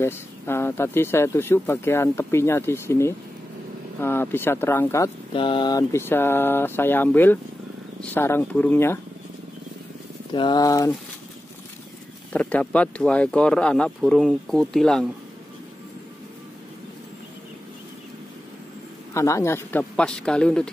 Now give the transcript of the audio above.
Guys, tadi saya tusuk bagian tepinya di sini, bisa terangkat dan bisa saya ambil sarang burungnya. Dan terdapat dua ekor anak burung kutilang. Anaknya sudah pas sekali untuk